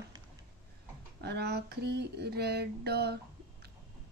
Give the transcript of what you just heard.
और आखिरी रेड और।